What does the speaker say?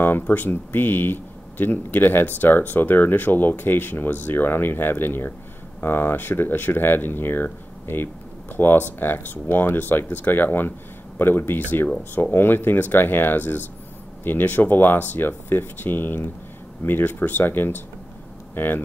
Person B didn't get a head start, so their initial location was 0. I don't even have it in here. I should have had in here a plus x1, just like this guy got one, but it would be 0. So only thing this guy has is the initial velocity of 15 meters per second, and